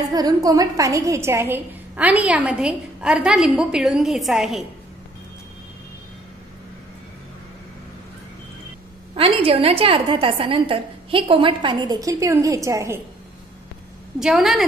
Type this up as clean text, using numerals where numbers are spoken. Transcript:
भरून कोमट पाणी घ्यायचे आहे आणि यामध्ये अर्धा लिंबू पिळून घ्यायचा आहे. आणि जेवणाच्या अर्ध्या तासानंतर हे कोमट पाणी देखील पिऊन घ्यायचे आहे. जेवणानंतर.